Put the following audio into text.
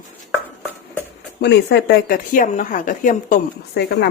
มื้อนี้ใส่แต่กระเทียมเนาะค่ะกระเทียมต้มใส่กับน้ำ